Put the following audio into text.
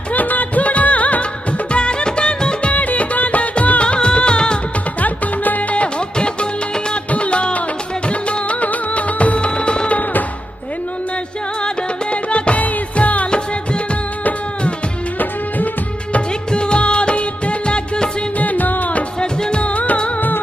نہ چھڑا، ڈر تینوں کیہڑی گل دا؟ تک نیڑے ہو کے بلیاں توں لال سجنا، تینوں نشہ رہوے گا کئی سال سجنا۔ اک واری تے لگ سینے نال سجنا۔